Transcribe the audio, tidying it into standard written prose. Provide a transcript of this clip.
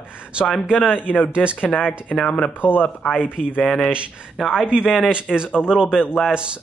So I'm gonna, you know, disconnect, and now I'm gonna pull up IPVanish. Now IPVanish is a little bit less